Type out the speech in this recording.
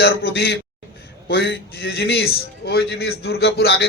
প্রদীপ, ওই জিনিস দুর্গাপুর আগে।